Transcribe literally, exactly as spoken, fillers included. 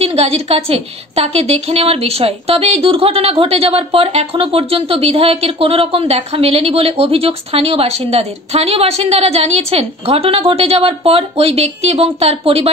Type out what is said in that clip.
গাজীর কাছে তাকে দেখে নেওয়ার বিষয়ে। তবে এই দুর্ঘটনা ঘটে যাওয়ার পর এখনো পর্যন্ত বিধায়কের কোনো রকম দেখা মেলেনি বলে অভিযোগ স্থানীয় বাসিন্দাদের। স্থানীয় বাসিন্দারা জানিয়েছেন, ঘটনা ঘটে যাওয়ার পর ওই ব্যক্তি এবং তার পরিবার।